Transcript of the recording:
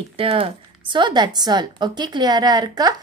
So that's all. Okay, கிளியராக இருக்கா?